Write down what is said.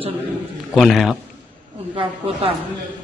कौन है आप? उनका पोता।